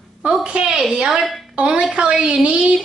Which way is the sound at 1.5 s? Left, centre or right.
Right.